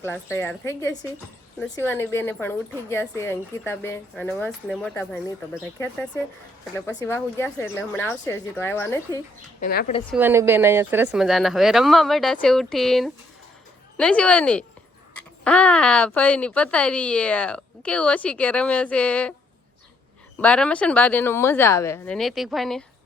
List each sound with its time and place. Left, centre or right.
0.0 s a woman's voice: centre
6.7 s a woman's voice: centre
9.6 s a woman's voice: left
10.1 s speech: centre
20.4 s speech: centre